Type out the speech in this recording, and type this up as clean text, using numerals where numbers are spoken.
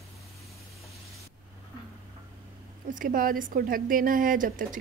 उसके बाद इसको ढक देना है जब तक।